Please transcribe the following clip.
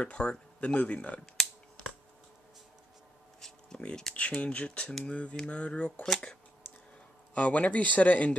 Part, the movie mode. Let me change it to movie mode real quick. Whenever you set it in